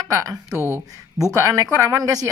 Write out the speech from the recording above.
Kak. Tuh, bukaan ekor aman gak sih?